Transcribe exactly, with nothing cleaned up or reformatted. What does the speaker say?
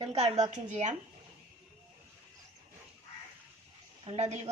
നമുക്ക് അൺബോക്സിങ് ചെയ്യാം. കണ്ടോ, അതിൽ.